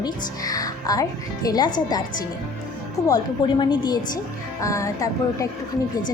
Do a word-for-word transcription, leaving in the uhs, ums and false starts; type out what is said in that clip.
মরিচ আর এলাচ আর দারচিনি খুব অল্প পরিমাণে দিয়েছি। তারপর ওটা একটুখানি ভেজে।